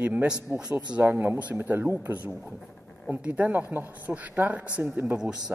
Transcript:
Die im Messbuch sozusagen, man muss sie mit der Lupe suchen und die dennoch noch so stark sind im Bewusstsein.